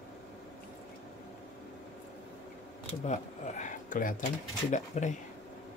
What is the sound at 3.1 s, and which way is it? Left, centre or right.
Speech, left.